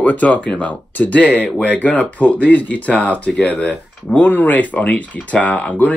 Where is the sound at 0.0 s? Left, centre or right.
Left.